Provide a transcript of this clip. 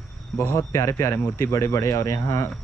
बहुत प्यारे प्यारे मूर्ति बड़े बड़े। और यहाँ।